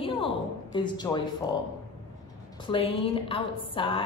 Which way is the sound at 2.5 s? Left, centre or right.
Centre.